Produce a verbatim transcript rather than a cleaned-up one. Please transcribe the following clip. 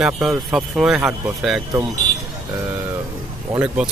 আপনার সবসময় হাট বসে একদম আহ, অনেক বছর।